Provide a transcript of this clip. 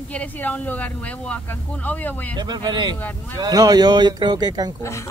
¿Quieres ir a un lugar nuevo, a Cancún? Obvio voy a escoger un lugar nuevo. No, yo creo que Cancún.